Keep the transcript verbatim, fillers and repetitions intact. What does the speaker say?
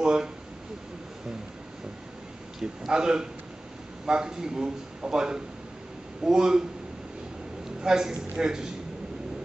Or other marketing book about the all pricing strategy.